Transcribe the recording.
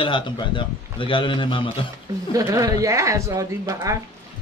Lahat ng product. Regalo na ng mama to. Yes, o, di ba?